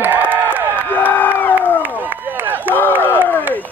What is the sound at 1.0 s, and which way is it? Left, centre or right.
Crowd, left.